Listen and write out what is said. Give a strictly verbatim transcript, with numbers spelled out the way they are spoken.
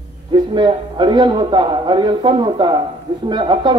जिसमें अड़ियल होता है, अड़ियलपन होता है, जिसमें अकड़।